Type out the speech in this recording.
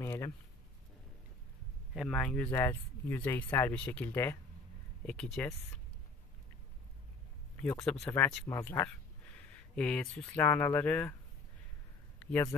Hemen yüzeysel bir şekilde ekeceğiz. Yoksa bu sefer çıkmazlar. Süs lahanaları yazın.